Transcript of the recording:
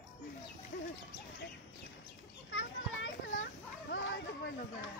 ওই তো বললো।